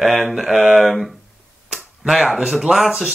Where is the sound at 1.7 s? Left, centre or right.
Centre.